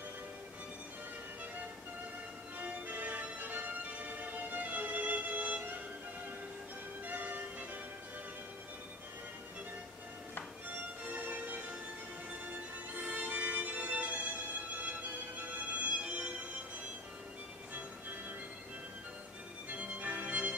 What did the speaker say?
(no speech)